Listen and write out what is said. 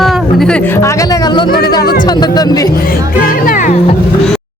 ಆಗಲೇ ಅಲ್ಲೊಂದು ನೋಡಿದ, ಅದು ಚಂದ ತಂದಿ.